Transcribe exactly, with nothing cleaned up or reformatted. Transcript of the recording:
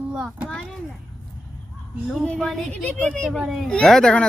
লুম্পানি কি করতে পারে? এই দেখো না।